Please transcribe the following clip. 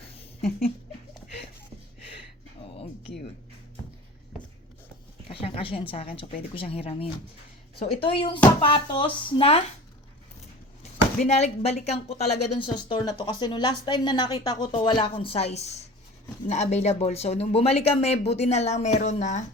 Oh, ang cute. Kasyang-kasyan sa akin, so pwede ko siyang hiramin. So, ito yung sapatos na binalik-balikan ko talaga dun sa store na to. Kasi no last time na nakita ko to, wala akong size na available. So, nung bumalik kami, buti na lang meron na.